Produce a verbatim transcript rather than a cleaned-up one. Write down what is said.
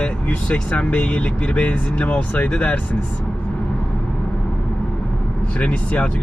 yüz seksen beygirlik bir benzinlim olsaydı dersiniz. Fren hissiyatı.